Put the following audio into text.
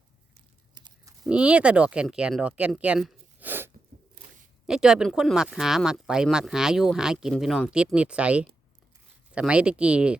มีแต่ดอกแก่นๆ ดอกแก่นๆ ยายจ่อยเป็นคนมักหา มักไป มักหาอยู่หากินพี่น้อง ติดนิสัย สมัยตะกี้